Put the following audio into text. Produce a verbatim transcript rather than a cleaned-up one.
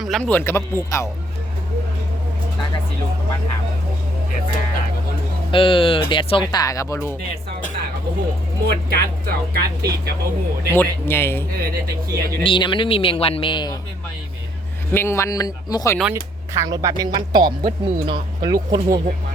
ลำดวนกับมาปลูกเอา ตากะสิลุกประมาณหาโมงหกโมง แดดส่องตาก็บ่รู้ เออ แดดส่องตากับบลู แดดซองตากับโอ้โหหมดการเจ้าการตีดกับโอ้โห หมดไง เออได้แต่เคลียร์อยู่ ดีนะมันไม่มีแมงวันแม่ ไม่ไม่แม่ แมงวันมันมันค่อยนอนอยู่ข้างรถบัสแมงวันตอมเบิดมือเนาะก็ลุกคนหัว